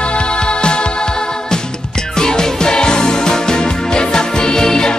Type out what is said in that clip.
Se o inferno desafia.